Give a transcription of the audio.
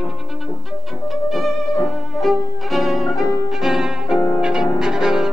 (no speech)